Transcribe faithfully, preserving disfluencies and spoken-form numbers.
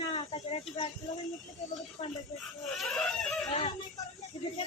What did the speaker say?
कचऱ्याची बॅग तुला सांगितलं ते बघ. पांढऱ्या.